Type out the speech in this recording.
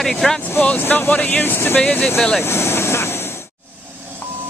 Transport's not what it used to be, is it, Billy?